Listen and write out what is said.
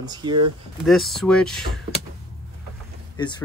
Here. This switch is for